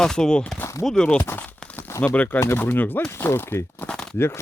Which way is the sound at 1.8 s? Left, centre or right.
Left.